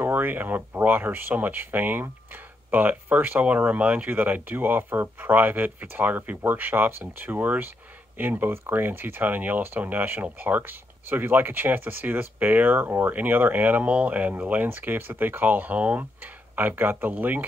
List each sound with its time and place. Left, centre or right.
0.0 s speech: right